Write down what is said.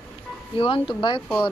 You want to buy for